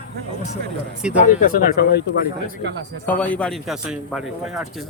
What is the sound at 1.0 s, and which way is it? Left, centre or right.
Speech, centre.